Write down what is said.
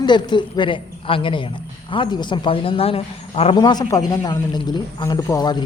അടുത്ത് വരെ അങ്ങനെയാണ്. ആ ദിവസം 11-ന്, അറബ് മാസം 11 ആണെന്നുണ്ടെങ്കിൽ അങ്ങോട്ട് പോവാതിരിക്കുക.